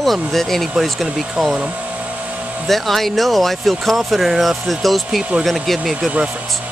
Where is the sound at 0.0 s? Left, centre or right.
Centre.